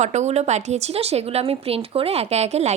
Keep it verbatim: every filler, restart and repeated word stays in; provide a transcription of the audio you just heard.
ফটোগুলো পাঠিয়েছিল সেগুলো আমি প্রিন্ট করে একে একে লাগিয়ে।